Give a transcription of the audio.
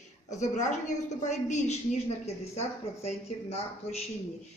Зображення виступає більш ніж на 50% на площині.